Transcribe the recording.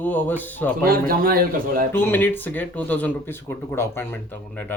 2 hours appointment, 2 ಮಿನಿಟ್ಸ್ಗೆ 2000 rupees ಕೊಟ್ಟು ಕೂಡ appointment ತಗೊಂಡೆ.